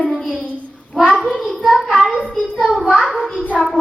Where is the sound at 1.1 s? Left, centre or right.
Centre.